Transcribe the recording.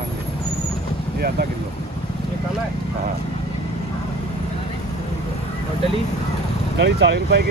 ये आधा किलो। ये काला है? हाँ। और डली? डली 40 रुपए की।